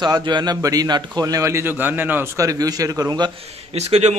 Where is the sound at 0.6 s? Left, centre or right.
Right.